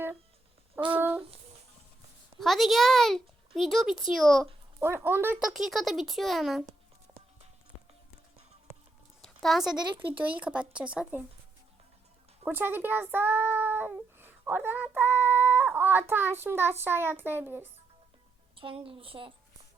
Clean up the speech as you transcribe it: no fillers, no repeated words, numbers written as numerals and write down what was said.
Aa. Hadi gel. Video bitiyor. 14 dakikada bitiyor hemen. Dans ederek videoyu kapatacağız hadi. Uç hadi biraz daha. Oradan atla. Aa, tamam, şimdi aşağıya atlayabiliriz. Kendi düşer.